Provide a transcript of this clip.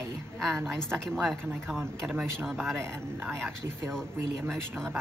And I'm stuck in work and I can't get emotional about it, and I actually feel really emotional about